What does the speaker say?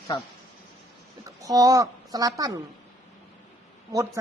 ครับ พอสลาตันหมด